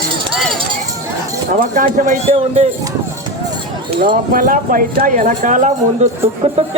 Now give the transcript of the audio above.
అవకాశం అయితే ఉంది. లోపల బయట వెనకాల ముందు తుక్కు తుక్కు.